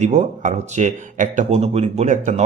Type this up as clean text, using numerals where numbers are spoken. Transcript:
দিব, আর হচ্ছে একটা পৌনঃপুনিক বলে একটা।